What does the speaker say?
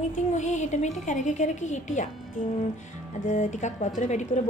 ඉතින් ඔහේ හෙට මෙහෙට කැරකි කැරකි හිටියා. ඉතින් අද ටිකක් වතුර වැඩිපුර.